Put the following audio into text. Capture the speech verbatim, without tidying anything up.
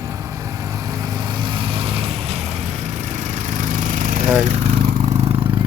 Hi.